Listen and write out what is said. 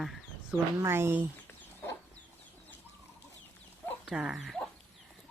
สวนใหม่ จ้า